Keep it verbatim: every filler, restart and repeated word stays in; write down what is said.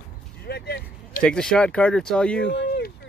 Take the shot, Carter. It's all you.